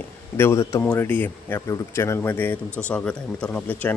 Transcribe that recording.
Devdatt More DM या आपल्या YouTube चॅनलमध्ये तुमचं स्वागत आहे. मित्रांनो, आपल्या चॅनल.